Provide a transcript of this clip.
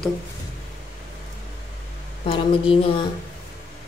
Para maging